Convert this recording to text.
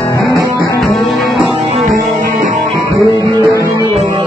(no speech)